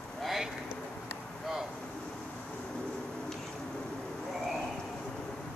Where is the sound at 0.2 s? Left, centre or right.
Centre.